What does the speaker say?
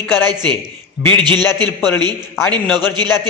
करायचे. बीड जिल्ह्यातील परळी आणि नगर जिल्ह्यातील.